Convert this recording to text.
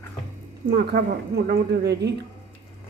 মাখা মোটামুটি রেডি।